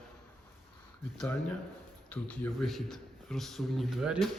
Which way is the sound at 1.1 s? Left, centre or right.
Centre.